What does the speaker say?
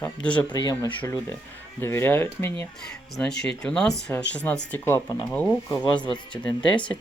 Дуже приємно, що люди довіряють мені. Значить, у нас 16-клапана головка, ВАЗ-2110.